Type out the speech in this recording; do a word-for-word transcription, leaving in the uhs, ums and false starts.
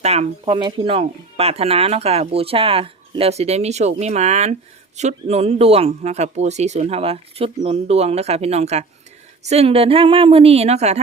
ตามพ่อแม่พี่น้องปรารถนาเนาะค่ะ บูชาแล้วสิได้มีโชคมีหมานชุดหนุนดวงนะคะ ปูสี่ศูนย์ค่ะว่าชุดหนุนดวงนะคะพี่น้องค่ะ ซึ่งเดินทางมาเมื่อนี้เนาะค่ะ